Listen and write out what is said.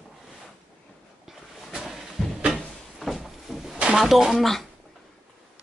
Madonna.